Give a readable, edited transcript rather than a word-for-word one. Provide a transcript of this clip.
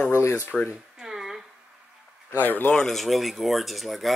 Really is pretty. Like, Lauren is really gorgeous. Like,